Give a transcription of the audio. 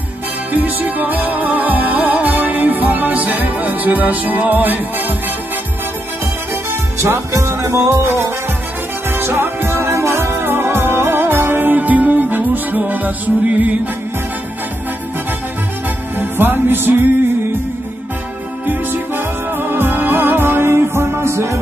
Ti shikoj, fal ma zemrën që dashuroj. Çapkën e moj, çapkën e moj, ti më ngushto dashurinë. Fal mi sytë, ti shikoj, fal ma zemrën.